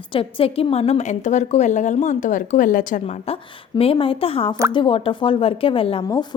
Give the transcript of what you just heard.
Steps ఎక్కి మనం ఎంతవరకు వెళ్ళగలమో అంతవరకు వెళ్ళొచ్చు అనమాట. మేమైతే half of the water fall వరకే వెళ్ళాము.